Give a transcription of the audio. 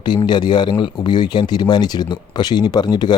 ടീമിന്റെ അധികാരങ്ങൾ ഉപയോഗിക്കാൻ തീരുമാനിച്ചിരുന്നു. പക്ഷേ ഇനി പറഞ്ഞിട്ട്.